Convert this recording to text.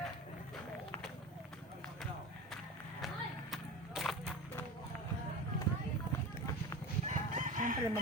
Siyempre,